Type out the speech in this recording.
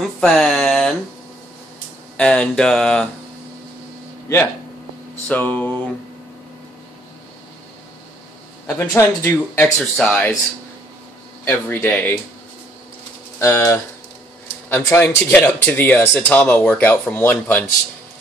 Fine. And, yeah. So, I've been trying to do exercise every day. I'm trying to get up to the Saitama workout from One Punch.